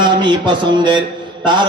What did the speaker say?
আমি পছন্দের। তার।